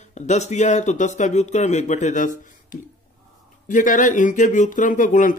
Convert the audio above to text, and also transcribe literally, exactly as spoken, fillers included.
दस दिया है तो दस का व्युत्क्रम एक बटे दस। ये कह रहा है इनके व्युत्क्रम का गुणन।